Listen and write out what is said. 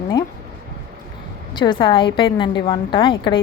చూసారా, అయిపోయిందండి వంట. ఇక్కడ.